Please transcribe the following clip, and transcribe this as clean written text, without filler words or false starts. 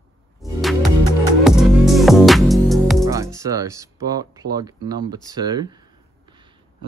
Right, so spark plug number 2.